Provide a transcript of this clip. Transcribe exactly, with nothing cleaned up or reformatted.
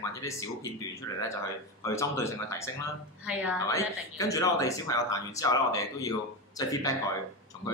揾一啲小片段出嚟咧，就去去針對性去提升啦。係啊，係咪？一定要。跟住咧，我哋小朋友彈完之後咧，我哋都要即係 feedback 佢，從佢。